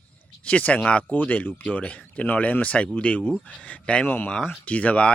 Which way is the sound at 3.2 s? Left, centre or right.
Centre.